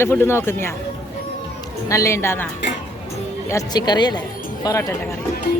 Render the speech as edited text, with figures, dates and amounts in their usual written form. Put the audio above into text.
Food നോക്കുന്നയാ, നല്ല ഉണ്ടാന്നാ? ഇറച്ചിക്കറിയല്ലേ, പൊറോട്ടന്റെ കറി.